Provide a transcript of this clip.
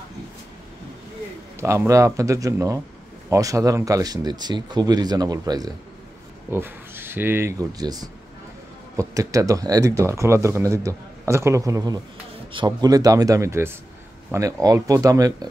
তো আমরা আপনাদের জন্য অসাধারণ কালেকশন দিচ্ছি খুবই রিজনেবল প্রাইসে। ওহ, সেই গর্জিয়াস প্রত্যেকটা। এদিক দাও, আর খোলার দরকার নেই, এদিক দাও। আচ্ছা খোলো খোলো খোলো। সবগুলো দামি দামি ড্রেস, মানে অল্প দামে।